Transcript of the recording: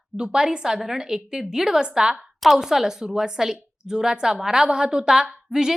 दुपारी साधारण 1 ते 1.5 वाजता पावसाला सुरुवात झाली. जोराचा वारा वाहत होता. विजे.